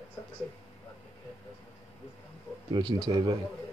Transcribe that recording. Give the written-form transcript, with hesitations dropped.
Virgin TV.